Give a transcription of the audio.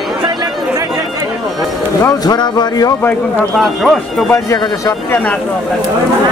लौ छोरा बुहारी हो, वैकुण्ठ बास होस्, त्यो बजिएको चाहिँ सत्यनाश हो।